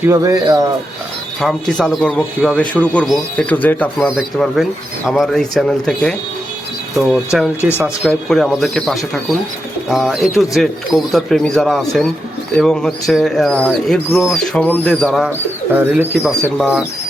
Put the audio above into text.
কিভাবে ফার্মটি চালু করব, কিভাবে শুরু করব, A to Z আপনারা দেখতে পারবেন আমার এই চ্যানেল থেকে। তো চ্যানেলটি সাবস্ক্রাইব করে আমাদেরকে পাশে থাকুন। A to Z কবুতর প্রেমী যারা আছেন এবং হচ্ছে এগ্রো সম্বন্ধে যারা রিলেটিভ আছেন বা